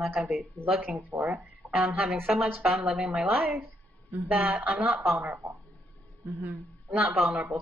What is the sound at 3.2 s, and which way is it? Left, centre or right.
Speech, right.